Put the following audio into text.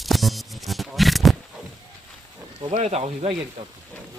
ওবায় তাও, হিবা গিয়া কিতা?